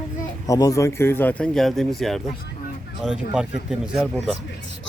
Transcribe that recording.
Amazon köyü zaten geldiğimiz yerde. Aracı park ettiğimiz yer burada.